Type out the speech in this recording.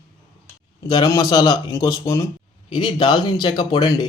గరం మసాలా ఇంకో స్పూను. ఇది దాల్చిన చెక్క పొడి అండి.